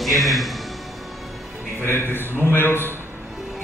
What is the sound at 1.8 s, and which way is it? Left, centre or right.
A man's voice, left.